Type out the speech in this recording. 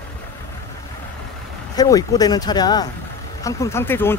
새로 입고되는 차량 상품 상태 좋은.